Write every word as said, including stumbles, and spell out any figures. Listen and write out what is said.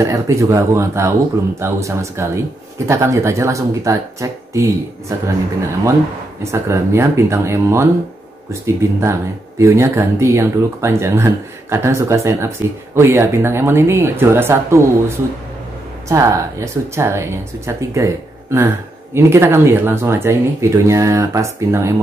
R P juga aku nggak tahu, belum tahu sama sekali. Kita akan lihat aja, langsung kita cek di Instagramnya Bintang Emon. Instagramnya Bintang Emon Gusti Bintang ya. Bionya ganti yang dulu kepanjangan. Kadang suka stand up sih. Oh iya, Bintang Emon ini juara satu Suca ya, Suca kayaknya, Suca tiga ya. Nah, ini kita akan lihat langsung aja ini videonya pas Bintang Emon.